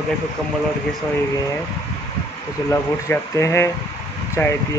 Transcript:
देखो कंबल ओढ़ के सोए गए हैं। तो चलो अब उठ जाते हैं, चाय पिए।